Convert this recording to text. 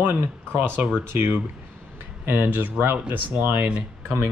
One crossover tube, and then just route this line coming